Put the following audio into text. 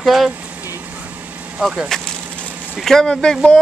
Okay? Okay. You coming, big boy?